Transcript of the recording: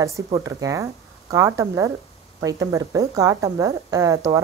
அரிசி போட்டிருக்கேன். 1/4 tumbler பைத்தம்பருப்பு, 1/4 tumbler துவரம்.